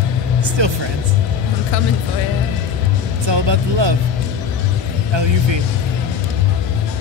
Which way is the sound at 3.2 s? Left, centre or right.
Right.